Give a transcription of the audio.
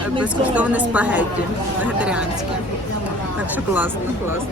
Безкоштовне спагетті, вегетаріанське. Так що класно, класно.